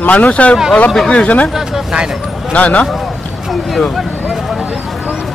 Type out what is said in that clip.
মানুহ চাই অলপ বিক্ৰী হৈছেনে? নাই নাই। নাই ন?